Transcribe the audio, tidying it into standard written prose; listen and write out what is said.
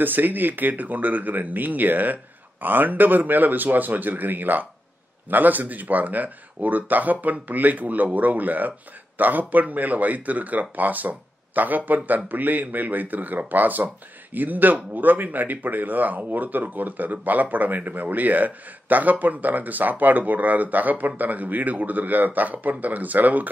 இந்த செய்தியை கேட்டுக்கொண்டிருக்கிற நீங்க ஆண்டவர் மேல விசுவாசம் வச்சிருக்கிறீங்களா? நல்லா சிந்திச்சு பாருங்க. ஒரு தகப்பன் பிள்ளைக்கு உள்ள உறவுல தகப்பன் மேல வைத்திருக்கிற பாசம், தகப்பன் தன் பிள்ளையின் மேல் வைத்திருக்கிற பாசம், இந்த உறவின் அடிப்படையில தான் ஒருத்தருக்கு ஒருத்தர் பலப்பட வேண்டுமே ஒழிய, தகப்பன் தனக்கு சாப்பாடு போடுறாரு, தகப்பன் தனக்கு வீடு கொடுத்திருக்காரு, தகப்பன் தனக்கு செலவு.